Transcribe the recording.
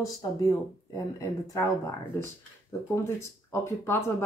Stabiel en betrouwbaar. Dus er komt iets op je pad waarbij